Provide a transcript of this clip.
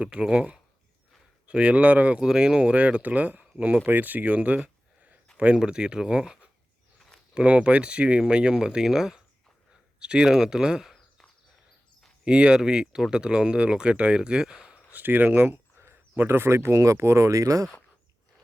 இருக்கோம். ஸோ எல்லா ரக குதிரைகளும் ஒரே இடத்துல நம்ம பயிற்சிக்கு வந்து பயன்படுத்திக்கிட்டு இருக்கோம். இப்போ நம்ம பயிற்சி மையம் பார்த்திங்கன்னா ஸ்ரீரங்கத்தில் ERV தோட்டத்தில் வந்து லொக்கேட் ஆகிருக்கு. ஸ்ரீரங்கம் பட்டர்ஃப்ளை பூங்கா போகிற வழியில்.